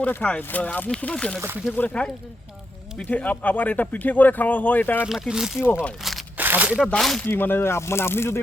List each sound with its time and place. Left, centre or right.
0.0 s speech: left
5.0 s speech: centre
6.0 s crumpling: centre
6.3 s crumpling: right
6.7 s speech: centre
7.3 s speech: left